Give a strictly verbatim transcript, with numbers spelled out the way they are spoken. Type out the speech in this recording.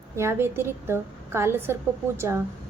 या व्यतिरिक्त कालसर्पपूजा.